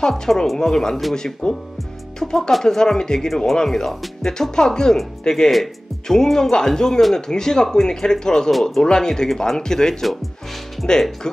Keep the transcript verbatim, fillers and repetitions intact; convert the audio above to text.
투팍처럼 음악을 만들고 싶고 투팍 같은 사람이 되기를 원합니다. 근데 투팍은 되게 좋은 면과 안 좋은 면을 동시에 갖고 있는 캐릭터라서 논란이 되게 많기도 했죠. 근데 그